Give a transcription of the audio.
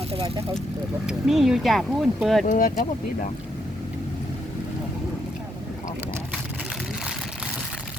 แต่ว่าจะเขาเปิดบ่เปิด มีอยู่จ้าพูนเปิด เปิดก็บ่ปิดดอก